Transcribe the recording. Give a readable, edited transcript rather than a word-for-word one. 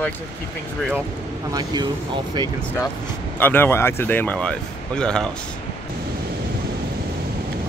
Like to keep things real, unlike you, all fake and stuff. I've never acted a day in my life. Look at that house.